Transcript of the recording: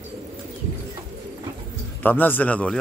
طب نزل هذول.